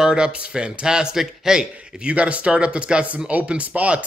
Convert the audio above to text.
Startups, fantastic. Hey, if you got a startup that's got some open spots,